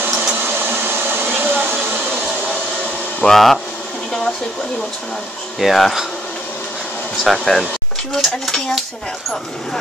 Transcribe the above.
Can you go ask Luke what he wants for lunch? What? Can you go ask Luke what he wants for lunch? Yeah. A second. Do you want anything else in it apart from that?